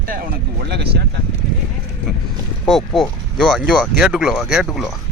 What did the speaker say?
உனக்கு உலக சேட்டை. போ போ, இங்கே வா, இங்கே வா, கேட்டுக்குள்ளே வா, கேட்டுக்குள்ளே வா.